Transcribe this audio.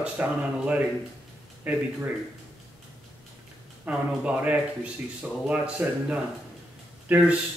Cuts down on the leading, that'd be great. I don't know about accuracy, so a lot said and done. There's